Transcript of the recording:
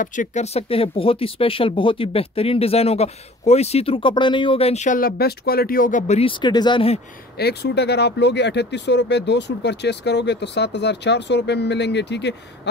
आप चेक कर सकते हैं, बहुत ही स्पेशल, बहुत ही बेहतरीन डिज़ाइन होगा, कोई सी थ्रू कपड़ा नहीं होगा इंशाल्लाह, बेस्ट क्वालिटी होगा, बरीस के डिज़ाइन है। एक सूट अगर आप लोगे 3800 रुपये, दो सूट परचेस करोगे तो 7400 रुपये में मिलेंगे, ठीक है।